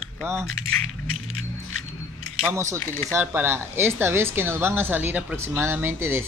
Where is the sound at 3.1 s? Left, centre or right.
Centre.